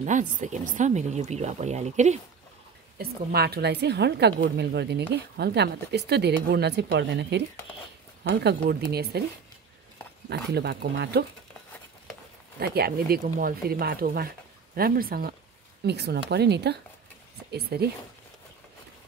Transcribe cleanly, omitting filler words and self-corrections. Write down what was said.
जस्तो कि हेर्नुहोस् त, मेरो यो बिरुवा भइहाल्यो के अरे। यसको माटोलाई चाहिँ हल्का गोडमेल गरिदिने कि, हल्कामा त त्यस्तो धेरै गोड्न चाहिँ पर्दैन, फेरि हल्का गोडिदिने यसरी माथिल्लो भागको माटो, ताकि हामीले दिएको मल फेरि माटोमा राम्रोसँग मिक्स हुन पर्यो नि त। यसरी।